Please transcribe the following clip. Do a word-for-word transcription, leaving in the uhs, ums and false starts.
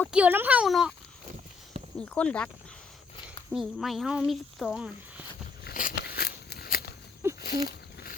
เกี่ยวน้ำเฮาเนาะ นี่คนรัก นี่ไม้เฮามีสิบสองอัน